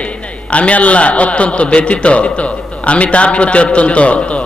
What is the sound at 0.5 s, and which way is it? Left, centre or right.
A man's voice, left.